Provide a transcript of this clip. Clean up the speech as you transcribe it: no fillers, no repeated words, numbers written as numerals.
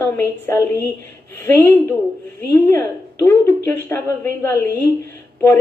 Totalmente ali, vendo, via tudo que eu estava vendo ali. Por